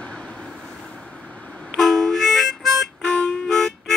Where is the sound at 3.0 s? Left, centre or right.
Left.